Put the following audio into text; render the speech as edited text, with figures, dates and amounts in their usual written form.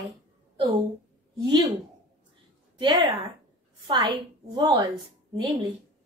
O, U. There are 5 vowels, namely